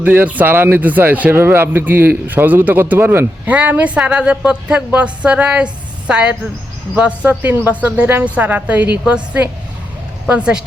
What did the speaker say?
যদি এর চারা নিতে চায় সেভাবে আপনি কি সহযোগিতা করতে পারবেন? হ্যাঁ, আমি চারা যে প্রত্যেক বছরে 4 বছর 3 বছর ধরে আমি চারা তৈরি করছি। 50।